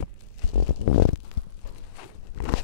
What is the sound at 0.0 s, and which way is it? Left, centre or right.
Stomach rumble, left.